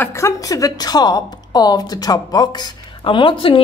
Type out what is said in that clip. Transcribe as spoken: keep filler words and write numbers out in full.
I've come to the top of the top box, and what's